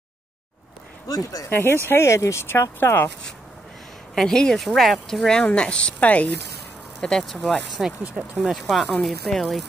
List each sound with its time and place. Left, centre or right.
1.0 s speech: left
1.5 s speech: left
2.1 s speech: left
2.4 s speech: left
4.1 s a woman's voice: centre; by 6.2 s left
7.0 s speech: centre